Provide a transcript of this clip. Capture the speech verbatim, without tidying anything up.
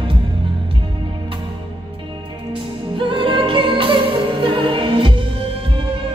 But I can't live without you.